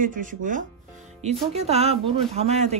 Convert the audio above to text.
해주시고요. 이 속에다 물을 담아야